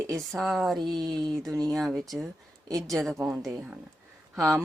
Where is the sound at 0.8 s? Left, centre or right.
Right.